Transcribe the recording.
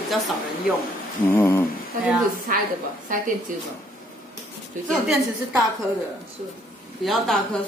比较少人用。它就是塞的吧，塞电池吧。这种电池是大颗的，是比较大颗。